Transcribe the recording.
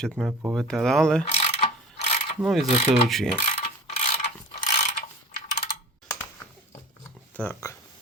Ми повитирали. Ну і закручуємо. Так.